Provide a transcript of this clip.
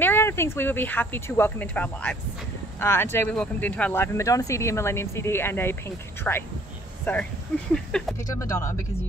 Myriad of things we would be happy to welcome into our lives. And today we've welcomed into our life a Madonna CD, a Millennium CD, and a pink tray. So I picked up Madonna because you